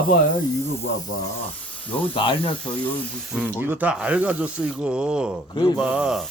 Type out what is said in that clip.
봐봐, 이거 봐봐. 여기 난리 났어. 여기 무슨 이거 다 알 가졌어 이거. 이거 봐.